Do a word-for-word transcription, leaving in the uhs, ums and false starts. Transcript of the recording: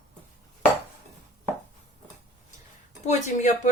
Потім я